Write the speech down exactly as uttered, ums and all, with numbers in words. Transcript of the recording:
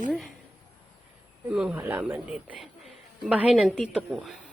May mga halaman dito. Bahay ng tito ko.